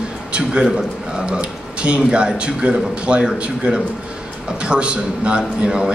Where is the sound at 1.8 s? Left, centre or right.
Right.